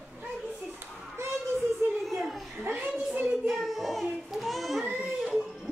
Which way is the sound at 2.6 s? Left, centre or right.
Right.